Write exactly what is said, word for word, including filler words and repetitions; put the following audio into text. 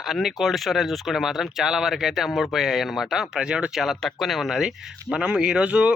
అన్ని cold storage చూసుకుంటే మాత్రం చాలా వరకు అయితే అమ్ముడుపోయాయి అనమాట. ప్రజెంట్ చాలా తక్కువనే ఉన్నది. మనం ఈరోజు.